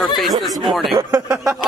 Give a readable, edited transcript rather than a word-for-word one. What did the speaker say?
Her face this morning.